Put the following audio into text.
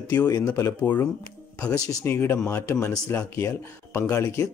എത്തിയോ എന്ന് പലപ്പോഴും ഭഗശിശ്നികയുടെ മാറ്റം മനസ്സിലാക്കിയാൽ പങ്കാളിക്ക്.